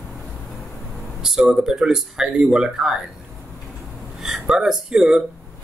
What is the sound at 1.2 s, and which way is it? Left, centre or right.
Speech, centre.